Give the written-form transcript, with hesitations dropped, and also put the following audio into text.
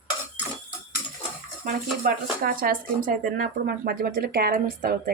మనకి butter scotch ice creams అయితే తిన్నప్పుడు మనకి మధ్య మధ్యలో క్యారమిల్స్ తగులుతాయి.